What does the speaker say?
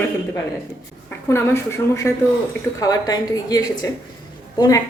ফেলতে পারে আর কি। এখন আমার শ্বশুরমশাই তো একটু খাওয়ার টাইমটা এগিয়ে এসেছে, 12:45।